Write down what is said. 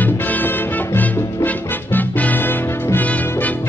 (no speech)